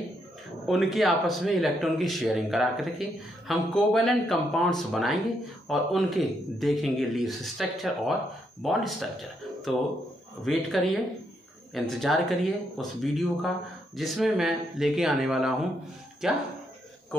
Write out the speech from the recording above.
उनके आपस में इलेक्ट्रॉन की शेयरिंग करा करके हम कोवैलेंट कंपाउंड्स बनाएंगे और उनके देखेंगे लुईस स्ट्रक्चर और बॉन्ड स्ट्रक्चर। तो वेट करिए, इंतजार करिए उस वीडियो का जिसमें मैं लेके आने वाला हूँ क्या।